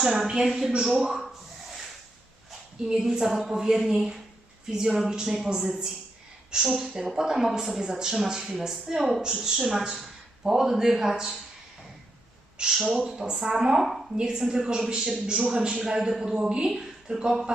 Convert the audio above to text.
Napięty brzuch i miednica w odpowiedniej fizjologicznej pozycji. Przód, tył. Potem mogę sobie zatrzymać chwilę z tyłu, przytrzymać, pooddychać. Przód to samo. Nie chcę tylko, żebyście brzuchem sięgali do podłogi, tylko